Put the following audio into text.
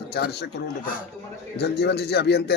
400 करोड रुपये. जलजीवनचे जे अभियंते.